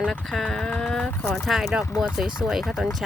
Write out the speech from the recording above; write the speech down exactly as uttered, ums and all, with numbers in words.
นะคะ ขอถ่ายดอกบัวสวยๆค่ะตอนเช้า